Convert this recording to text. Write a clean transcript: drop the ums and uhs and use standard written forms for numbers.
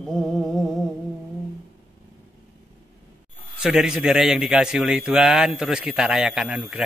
Saudari-saudara yang dikasihi oleh Tuhan, terus kita rayakan anugerah.